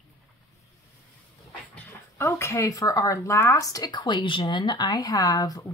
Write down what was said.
Okay, for our last equation, I have